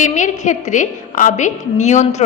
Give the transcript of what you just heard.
প্রেমের ক্ষেত্রে আবেগ নিয়ন্ত্রণ।